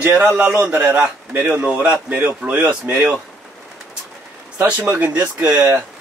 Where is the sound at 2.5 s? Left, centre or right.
Right.